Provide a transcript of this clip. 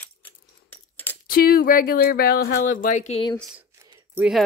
Two regular Valhalla Vikings. We have